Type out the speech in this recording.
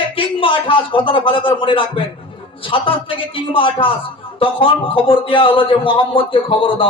কিংবা 28, কথাটা ভালো করে মনে রাখবেন, 27 থেকে কিংবা 28, তখন খবর দেওয়া হলো যে মোহাম্মদকে খবর দাও।